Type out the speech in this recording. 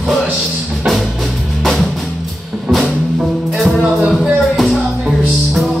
Pushed. And then on the very top of your skull.